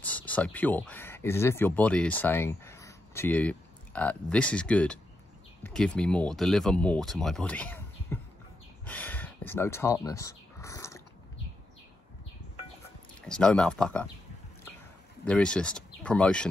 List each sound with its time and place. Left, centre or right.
0.0 s speech: centre
8.8 s a sound: centre
13.2 s speech: centre
15.2 s speech: centre